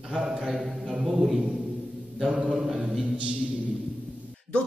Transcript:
Kaj labori. Dankon al vi ĉiuj. Do.